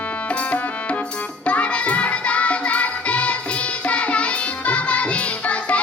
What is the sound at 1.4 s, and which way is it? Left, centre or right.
Music, left.